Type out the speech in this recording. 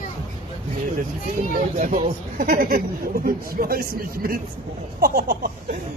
Nee, der Typ Leute einfach auf und schmeiß mich mit.